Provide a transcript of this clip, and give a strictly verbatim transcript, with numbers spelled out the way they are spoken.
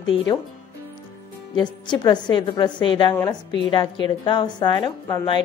തീരും. Just press ചെയ്ത് press ചെയ്ത് അങ്ങനെ സ്പീഡാക്കി എടുക്കുക. അവസാനം നന്നായിട്ട്.